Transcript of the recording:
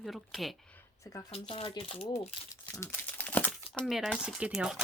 이렇게 제가 감사하게도 판매를 할 수 있게 되었고.